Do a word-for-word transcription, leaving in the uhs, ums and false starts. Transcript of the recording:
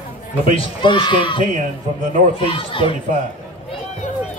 It'll be first and ten from the Northeast thirty-five.